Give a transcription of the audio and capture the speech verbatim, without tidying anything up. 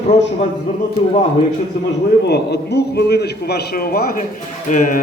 Прошу вас звернути увагу, якщо це можливо, одну хвилиночку вашої уваги. Е,